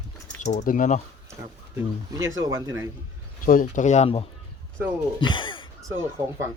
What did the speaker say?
โซ่ตึงแล้วเนาะ ครับ ไม่ใช่โซ่วันที่ไหน โซ่จักรยานบ่ โซ่ของฝั่ง